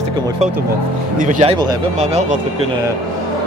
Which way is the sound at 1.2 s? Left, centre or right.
Centre.